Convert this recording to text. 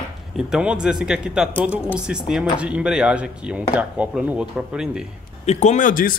Então vamos dizer assim que aqui tá todo o sistema de embreagem aqui, um que acopla no outro para prender. E como eu disse,